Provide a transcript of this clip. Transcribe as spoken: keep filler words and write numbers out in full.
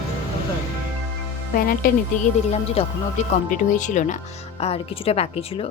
ব্যানারটা নিতে গিয়ে দেখলাম যে তখনও অবধি কমপ্লিট হয়েছিল না, আর কিছুটা বাকি ছিল।